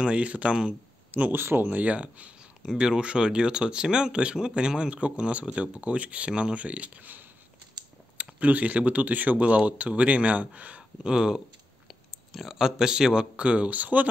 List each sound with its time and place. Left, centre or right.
0.0 s speech: right
1.3 s speech: right
1.7 s speech: right
2.6 s speech: centre; by 6.9 s right
8.2 s speech: right
11.1 s speech: centre
12.3 s speech: centre; by 14.0 s right